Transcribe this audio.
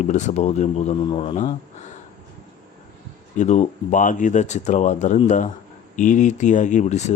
ಬಿಡಿಸಬಹುದು ಎಂಬುದನ್ನು ನೋಡೋಣ. ಇದು ಬಾಗಿದ ಚಿತ್ರವಾದ್ದರಿಂದ ಈ ರೀತಿಯಾಗಿ ಬಿಡಿಸಿದರೆ.